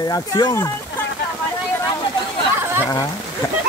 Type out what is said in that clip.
Acción.